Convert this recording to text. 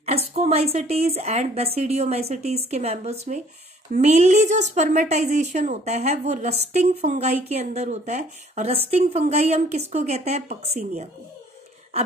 Ascomycetes and basidiomycetes के members में। Mainly जो स्पर्मेटाइजेशन होता है वो रस्टिंग फंगाई के अंदर होता है, और रस्टिंग फंगाई हम किसको कहते हैं? पक्सीनिया को। अब